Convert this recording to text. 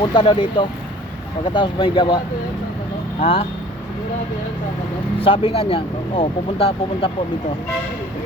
Punta daw dito. Pagkatapos may gawa. Ha? Sigurado yan, Sabado. Sabi nga niya, oh, pupunta po dito.